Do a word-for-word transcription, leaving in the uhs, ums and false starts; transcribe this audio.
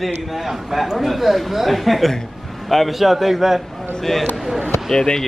Big man, I'm fat. Running back, man. All right, for sure. Thanks, man. See ya. Yeah, thank you.